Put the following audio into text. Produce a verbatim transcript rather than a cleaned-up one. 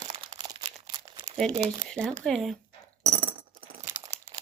Vent, jeg skal lagkage.